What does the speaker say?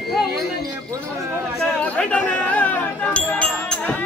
வேண்டாமே.